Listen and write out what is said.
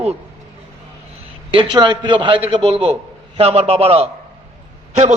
এর জন্য আমি প্রিয় ভাইদেরকে বলবো, হ্যাঁ আমার বাবারা, হে।